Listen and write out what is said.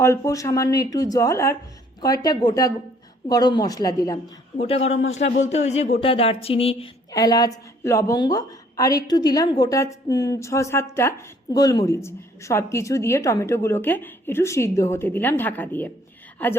অল্প সামান্য একটু জল আর কয়েকটা গোটা গরম মশলা দিলাম। গোটা গরম মশলা বলতে ওই যে গোটা দারচিনি, এলাচ, লবঙ্গ, আর একটু দিলাম গোটা 6-7টা গোলমরিচ। সব কিছু দিয়ে টমেটোগুলোকে একটু সিদ্ধ হতে দিলাম ঢাকা দিয়ে। আর